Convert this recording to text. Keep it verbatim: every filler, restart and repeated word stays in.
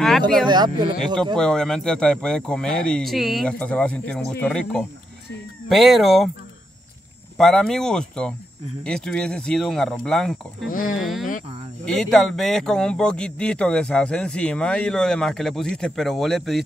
Apio. Esto pues obviamente hasta después de comer y, sí. y hasta se va a sentir un gusto rico. Sí. Pero para mi gusto, esto hubiese sido un arroz blanco. Uh-huh. Y tal vez con un poquitito de salsa encima y lo demás que le pusiste, pero vos le pediste.